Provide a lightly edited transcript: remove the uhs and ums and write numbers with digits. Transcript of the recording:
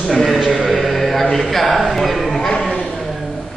Αγγλικά ή ελληνικά.